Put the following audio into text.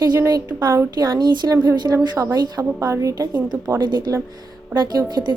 সেই জন্য একটু পাউরুটি আনিয়েছিলাম, ভেবেছিলাম সবাই খাবো পাউরুটিটা, কিন্তু পরে দেখলাম ওরা কেউ খেতে।